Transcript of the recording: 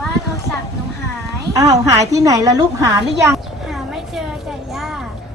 ว่าโทรศัพท์หนูหาย อ้าวหายที่ไหนละลูกหาหรือยัง หาไม่เจอจ้ะย่า